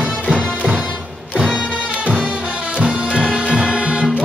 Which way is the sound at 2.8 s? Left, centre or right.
Right.